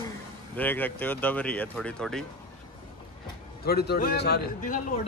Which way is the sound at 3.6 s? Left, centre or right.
Left.